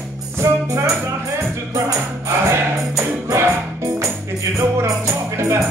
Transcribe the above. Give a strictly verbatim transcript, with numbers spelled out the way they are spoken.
Sometimes I have to cry. I have to cry. If you know what I'm talking about.